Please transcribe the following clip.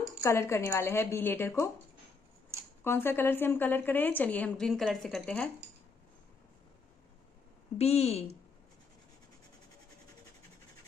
Colour करने वाले हैं बी लेटर को। कौन सा कलर से हम कलर करें? चलिए हम ग्रीन कलर से करते हैं। बी।